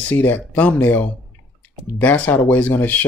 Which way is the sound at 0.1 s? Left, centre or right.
Left.